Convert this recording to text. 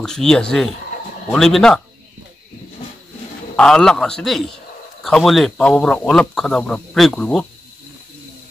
Mangso hi ase. Hoile bi na, alag ase dei. Khabole pabo para olop khata para pray kuribo.